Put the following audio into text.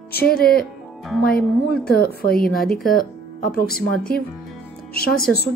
Cere mai multă făină, adică aproximativ 600.